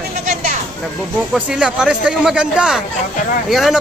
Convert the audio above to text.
Maganda. Nagbubuko sila. Pares kayo maganda. Ihanap.